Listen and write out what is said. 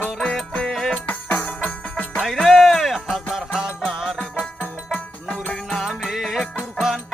ঘরেতে। আইরে হাজার হাজার ভক্ত নুরির নামে কুরবান।